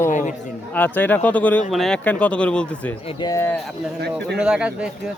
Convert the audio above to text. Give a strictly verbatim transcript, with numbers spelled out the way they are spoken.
আচ্ছা, এটা কত করে, মানে এক কান কত করে বলতেছে? এটা আপনার হলো অন্য জায়গায় বিক্রি।